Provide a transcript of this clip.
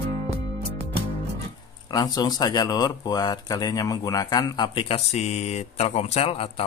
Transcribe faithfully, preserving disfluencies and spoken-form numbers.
Langsung saja lur, buat kalian yang menggunakan aplikasi Telkomsel atau